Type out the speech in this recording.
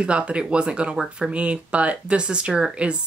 Thought that it wasn't gonna work for me, but the sister is